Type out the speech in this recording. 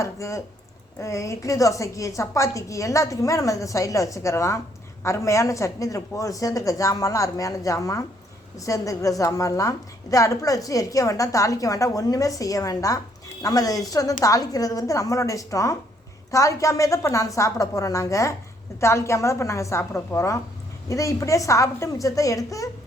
இருக்குது. இட்லி தோசைக்கு, சப்பாத்திக்கு எல்லாத்துக்குமே நம்ம இந்த சைடில் வச்சுக்கிறலாம். அருமையான சட்னி. இதில் சேர்ந்துருக்க ஜாமான்லாம் அருமையான ஜாமான் சேர்ந்துருக்கிற ஜாமான்லாம். இதை அடுப்பில் வச்சு எரிக்க வேண்டாம், தாளிக்க வேண்டாம், ஒன்றுமே செய்ய வேண்டாம். நம்ம இதை இஷ்டம் தான். தாளிக்கிறது வந்து நம்மளோட இஷ்டம். தாளிக்காமே தான் இப்போ நான் சாப்பிட போகிறோம். நாங்கள் தாளிக்காமல் தான் இப்போ நாங்கள் சாப்பிட போகிறோம். இதை இப்படியே சாப்பிட்டு மிச்சத்தை எடுத்து.